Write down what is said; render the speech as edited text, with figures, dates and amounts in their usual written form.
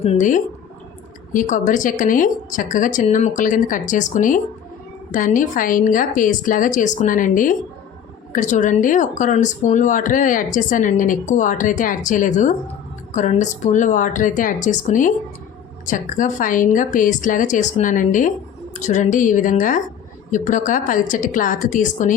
ఉంది. ఈ కొబ్బరి చెక్కని చక్కగా చిన్న ముక్కల కింద కట్ చేసుకుని దాన్ని ఫైన్గా పేస్ట్ లాగా చేసుకున్నానండి. ఇక్కడ చూడండి, ఒక్క 2 స్పూన్లు వాటర్ యాడ్ చేశానండి. నేను ఎక్కువ వాటర్ అయితే యాడ్ చేయలేదు. ఒక 2 స్పూన్లు వాటర్ అయితే యాడ్ చేసుకుని చక్కగా ఫైన్గా పేస్ట్ లాగా చేసుకున్నానండి. చూడండి ఈ విధంగా. ఇప్పుడు ఒక పల్చటి క్లాత్ తీసుకుని.